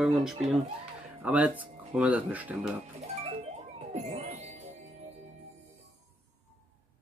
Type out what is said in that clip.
Irgendwann spielen. Aber jetzt holen wir das mit Stempel ab.